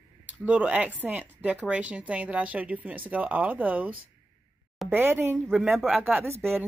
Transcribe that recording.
Little accent decoration thing that I showed you a few minutes ago, all of those. Bedding, remember I got this bedding.